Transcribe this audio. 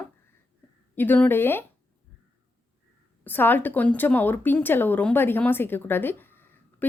இதனுடைய சால்ட்டு கொஞ்சமாக ஒரு பிஞ்ச் அளவு, ரொம்ப அதிகமாக சேர்க்கக்கூடாது.